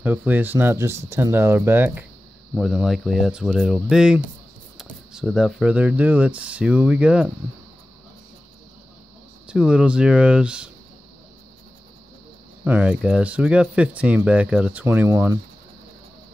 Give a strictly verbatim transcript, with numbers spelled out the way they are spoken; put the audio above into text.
Hopefully it's not just a ten dollar back. More than likely that's what it'll be. So without further ado, let's see what we got. Two little zeros. Alright guys, so we got fifteen back out of twenty-one.